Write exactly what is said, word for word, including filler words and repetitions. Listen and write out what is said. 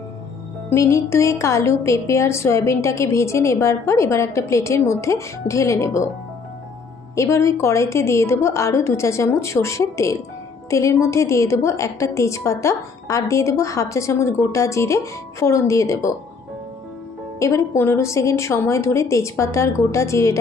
Minute দুয়েক আলু, পেঁপে আর সয়াবিনটাকে ভেজে নেবার পর এবার একটা প্লেটের মধ্যে ঢেলে নেব। এবার ওই কড়াইতে দিয়ে দেবো আরও দু চা চামচ সর্ষের তেল। তেলের মধ্যে দিয়ে দেবো একটা তেজপাতা আর দিয়ে দেবো হাফ চা চামচ গোটা জিরে, ফোড়ন দিয়ে দেবো। এবারে পনেরো সেকেন্ড সময় ধরে তেজপাতা আর গোটা জিরেটা।